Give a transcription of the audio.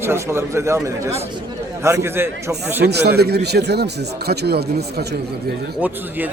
Çalışmalarımıza devam edeceğiz. Herkese çok teşekkür ederim. Sonuçlarla ilgili bir şey söyler misiniz? Kaç oy aldınız, kaç oy aldınız diğerleri? 37.